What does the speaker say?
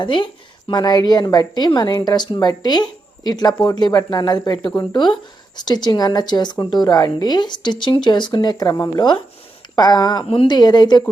అది మన ఐడియాని బట్టి, మన ఇంట్రెస్ట్ని బట్టి ఇట్లా పోట్లీ బటన్ అన్నది పెట్టుకుంటూ స్టిచ్చింగ్ అన్నది చేసుకుంటూ రండి. స్టిచ్చింగ్ చేసుకునే క్రమంలో ముందు ఏదైతే